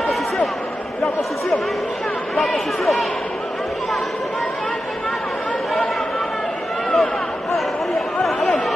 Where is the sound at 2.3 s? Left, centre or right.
Centre.